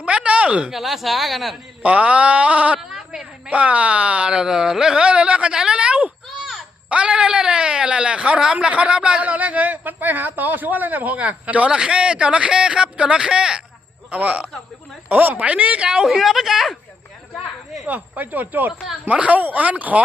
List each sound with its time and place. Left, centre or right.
0.0 s speech: centre
0.7 s a woman's voice: centre
1.8 s a man's voice: right
2.9 s a sound: centre
3.5 s speech: right
6.4 s a sound: centre
6.9 s a man's voice: centre
14.1 s a man's voice: right
15.9 s a woman's voice: centre
17.8 s a man's voice: right